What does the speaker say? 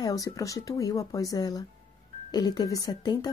Se prostituiu após ela. Ele teve 70